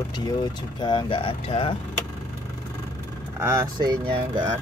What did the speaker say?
Audio juga nggak ada, AC nya nggak.